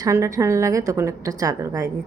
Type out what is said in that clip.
ঠান্ডা ঠান্ডা লাগে তখন একটা চাদর গায়ে দিই।